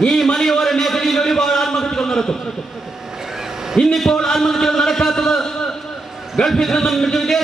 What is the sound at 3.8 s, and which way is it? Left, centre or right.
Speech, left.